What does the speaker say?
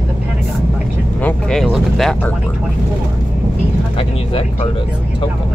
The Pentagon budget. Okay, look at that artwork. I can use that card as a token.